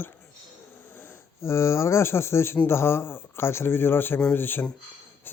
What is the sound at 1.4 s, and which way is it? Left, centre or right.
Speech, left.